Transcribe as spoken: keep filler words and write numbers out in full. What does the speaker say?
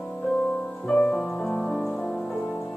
(no speech)